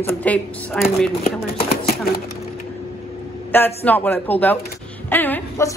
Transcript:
Some tapes, Iron Maiden Killers. That's not what I pulled out. Anyway, let's